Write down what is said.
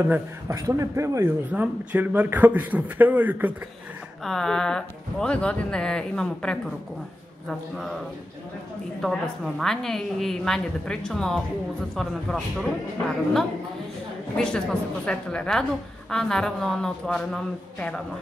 Ne, a što ne pevaju? Znam, ćelimarke obično pevaju kad... Ove godine imamo preporuku i to da smo manje i manje da pričamo u zatvorenom prostoru, naravno. Više smo se posvetile radu, a naravno na otvorenom pevamo.